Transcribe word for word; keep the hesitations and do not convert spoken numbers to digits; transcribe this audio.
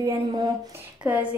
Anymore because.